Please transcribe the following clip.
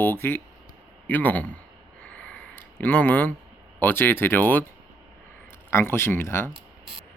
여기 유놈. 유놈은 어제 데려온 암컷입니다.